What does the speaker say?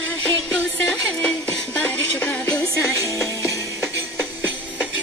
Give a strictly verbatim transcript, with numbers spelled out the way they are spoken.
है कोसा है, बारिशों का बोसा है।